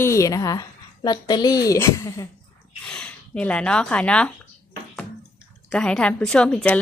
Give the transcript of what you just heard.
นะคะลอตเตอรี่ นี่แหละเนาะค่ะเนาะ ก็ให้ท่านผู้ชมพิจาร